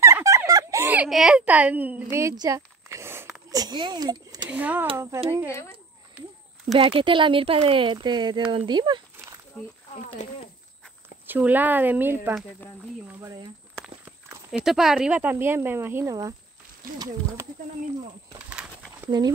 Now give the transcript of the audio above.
Esta bicha. ¿Qué? No, pero es que... Vea que esta es la milpa de Don Dimas. Sí, esta es. Chulada de milpa. Pero es grandísimo para allá. Esto para arriba también, me imagino, va. De seguro que está en lo mismo. En el mismo.